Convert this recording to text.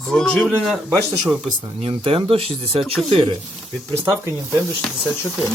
Блок живлення, бачите, що виписано? Nintendo 64. Від приставки Nintendo 64.